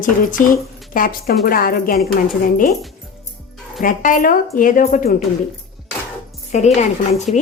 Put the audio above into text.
మంచి రుచి. క్యాప్సికమ్ కూడా ఆరోగ్యానికి మంచిదండి. ప్రతిలో ఏదో ఒకటి ఉంటుంది, శరీరానికి మంచివి.